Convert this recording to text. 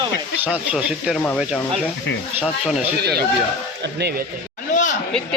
770માં વેચાણું છે, 770 રૂપિયા. નહીં વેચાય.